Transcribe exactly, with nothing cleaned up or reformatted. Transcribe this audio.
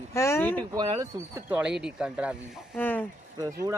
வீட்டுக்கு போனாலும் சுட்டு தொலைடி கன்றாவி. சூடா.